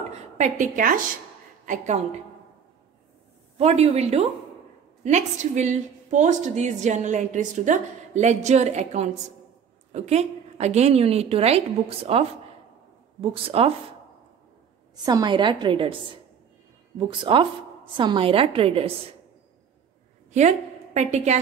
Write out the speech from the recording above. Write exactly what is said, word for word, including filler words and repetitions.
Petty cash account. What you will do? Next, we'll post these journal entries to the ledger accounts. Okay, again you need to write books of books of Samaira Traders. Books of Samaira Traders. Here petty cash.